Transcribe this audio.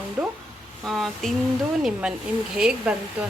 ತಿಂದು ನಿಮ್ಗೆ ಹೇಗೆ ಬಂತು.